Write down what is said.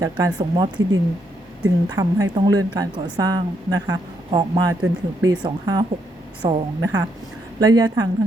จากการส่งมอบที่ดินจึงทำให้ต้องเลื่อนการก่อสร้างนะคะ ออกมาจนถึงปี 2562 นะคะ ระยะทางทั้ง